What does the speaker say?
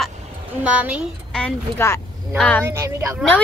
Mommy, and we got Nolan, and we got No, we